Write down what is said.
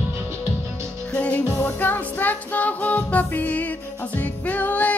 Geen woord kan straks nog op papier, als ik wil.